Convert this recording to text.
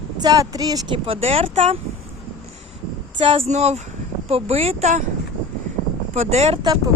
Ця трішки подерта, ця знов побита, подерта.